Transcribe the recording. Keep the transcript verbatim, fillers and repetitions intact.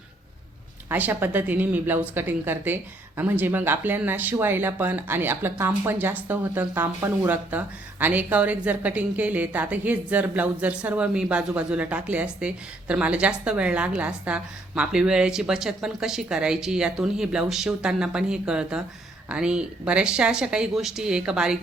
अशा पद्धतीने मी blouse cutting करते. म्हणजे मग आपल्यांना शिवायला पण आणि आपलं काम पण जास्त होतं, काम पण उरकतं. आणि एकावर एक जर कटिंग केले तर आता हेच जर ब्लाऊज जर सर्व मी बाजूबाजूला टाकले असते तर मला जास्त वेळ लागला असता. मग आपली वेळेची बचत पण कशी करायची यातून ही ब्लाऊज शिवताना पण हे कळतं. आणि बऱ्याचशा अशा काही गोष्टी एका बारीक.